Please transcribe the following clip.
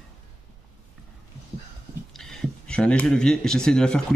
Je fais un léger levier et j'essaye de la faire couler.